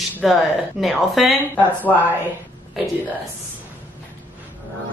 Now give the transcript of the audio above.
The nail thing. That's why I do this.